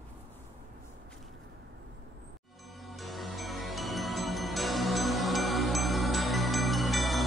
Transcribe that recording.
(no speech)